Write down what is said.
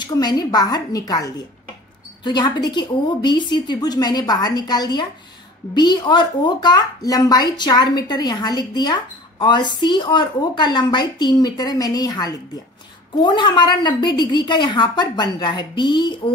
को मैंने बाहर निकाल दिया। तो यहाँ पे देखिए OBC त्रिभुज मैंने बाहर निकाल दिया। B और O का लंबाई 4 मीटर यहां लिख दिया और C और O का लंबाई 3 मीटर है, मैंने यहां लिख दिया। कोण हमारा 90 डिग्री का यहां पर बन रहा है। BO।